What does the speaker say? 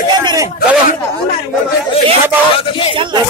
चलो।